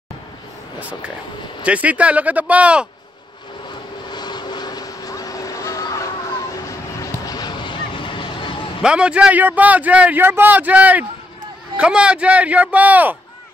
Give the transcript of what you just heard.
That's okay. Jaycita, look at the ball. Vamos, Jade, your ball, Jade. Your ball, Jade. Come on, Jade, your ball.